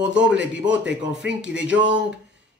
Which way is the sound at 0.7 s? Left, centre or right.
Centre.